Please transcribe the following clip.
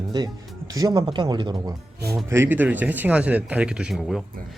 2시간 반밖에 안 걸리더라고요. Baby들 이제 hatching하시는 다 이렇게 두신 거고요. 네.